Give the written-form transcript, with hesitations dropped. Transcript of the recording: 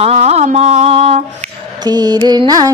थिर।